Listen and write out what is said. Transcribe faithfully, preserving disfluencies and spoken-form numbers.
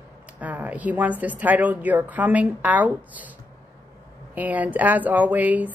Uh, he wants this titled, You're Coming Out. And as always,